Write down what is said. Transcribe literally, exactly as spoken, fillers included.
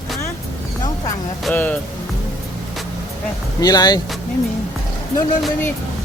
ฮะน้องสั่งเหรอ เออ มีอะไร ไม่มีนู่นนู่นไม่มี